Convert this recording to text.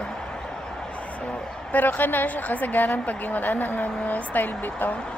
So, pero kana siya kasagaran pag ingon ana nga mga style bitaw.